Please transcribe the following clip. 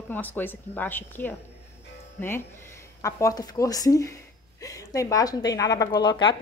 Umas coisas aqui embaixo aqui, ó, né? A porta ficou assim. Lá embaixo não tem nada pra colocar.